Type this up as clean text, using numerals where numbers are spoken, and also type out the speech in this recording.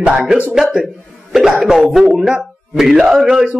Bàn rớt xuống đất rồi, tức là cái đồ vụn đó bị lỡ rơi xuống.